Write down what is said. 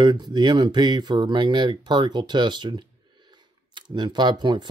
The M&P for magnetic particle tested, and then 5.5.